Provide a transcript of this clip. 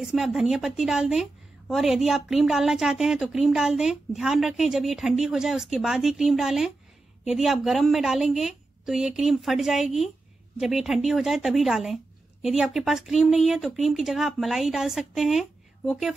इसमें आप धनिया पत्ती डाल दें और यदि आप क्रीम डालना चाहते हैं तो क्रीम डाल दें। ध्यान रखें जब ये ठंडी हो जाए उसके बाद ही क्रीम डालें। यदि आप गर्म में डालेंगे तो ये क्रीम फट जाएगी। जब ये ठंडी हो जाए तभी डालें। यदि आपके पास क्रीम नहीं है तो क्रीम की जगह आप मलाई डाल सकते हैं। ओके।